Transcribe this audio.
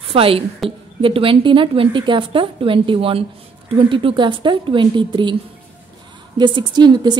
5. இங்கே 20னா 20க்கு after 21, 22க்கு after 23. இங்கே 16 இருக்குது.